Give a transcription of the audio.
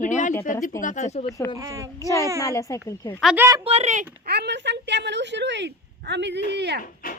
Video आली तर दीपू काकासोबत. शाळेत आल्या सायकल खेळ. अगं बरे, आम्हाला सांगते, आम्हाला उशीर होईल, आम्ही या.